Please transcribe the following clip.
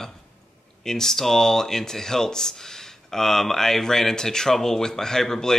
Install into Hilts. I ran into trouble with my Hyperblade.